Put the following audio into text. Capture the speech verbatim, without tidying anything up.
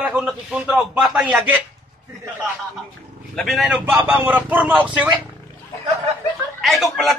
Ako nakikontra og batang yagit. Labi na inog babang mura porma og siwit. Ay ko pala.